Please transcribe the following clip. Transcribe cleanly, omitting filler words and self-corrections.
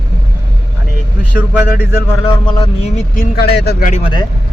आणि 2100 रुपयाचं डिझेल भरल्यावर मला नेहमी तीन गाड्या येतात गाडीमध्ये.